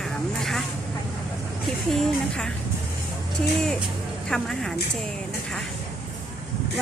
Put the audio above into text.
ามนะคะ พี่ๆนะคะ ที่ทำอาหารเจนะคะ